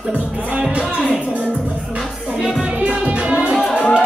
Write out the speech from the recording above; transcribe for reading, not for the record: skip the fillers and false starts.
Давай, давай! Все могилы!